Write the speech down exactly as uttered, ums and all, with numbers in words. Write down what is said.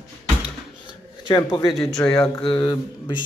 Chciałem powiedzieć, że jak byście